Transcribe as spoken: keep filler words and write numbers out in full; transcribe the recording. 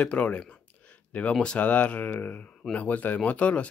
Hay problema. Le vamos a dar unas vueltas de motor.